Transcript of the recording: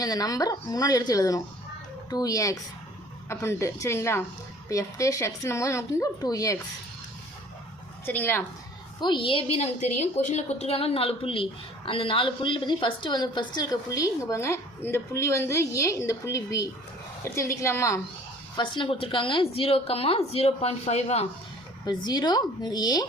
அந்த நம்பர் முன்னாடி எடுத்து எழுதணும், 2x அப்படின்ட்டு, சரிங்களா? இப்போ எஃப் டேஷ் எக்ஸ்னும் போது நமக்கு வந்து 2x, சரிங்களா? இப்போது ஏபி நமக்கு தெரியும். கொஷினில் கொடுத்துருக்காங்க நாலு புள்ளி. அந்த நாலு புள்ளியில் பார்த்தீங்கன்னா ஃபஸ்ட்டு இருக்க புள்ளி இங்கே பாருங்க. இந்த புள்ளி வந்து ஏ, இந்த புள்ளி பி. எடுத்து எழுதிக்கலாமா? ஃபஸ்ட் என்ன கொடுத்துருக்காங்க? 0, 0.5ஆ? இப்போ 0 ஏ.